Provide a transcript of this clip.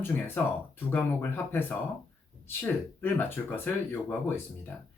중에서 두 과목을 합해서 7을 맞출 것을 요구하고 있습니다.